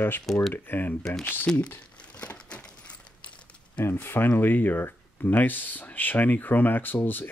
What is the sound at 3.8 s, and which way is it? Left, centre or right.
Speech, left.